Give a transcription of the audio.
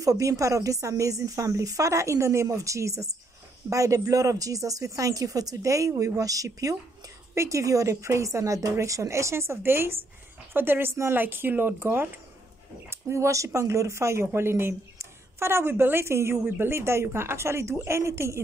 For being part of this amazing family. Father, in the name of Jesus, by the blood of Jesus, we thank you for today. We worship you. We give you all the praise and adoration. Ancients of Days, for there is none like you, Lord God. We worship and glorify your holy name. Father, we believe in you. We believe that you can actually do anything in